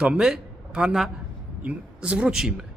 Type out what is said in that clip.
To my pana im zwrócimy.